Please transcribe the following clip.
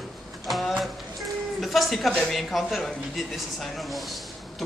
The first hiccup that we encountered when we did this assignment was to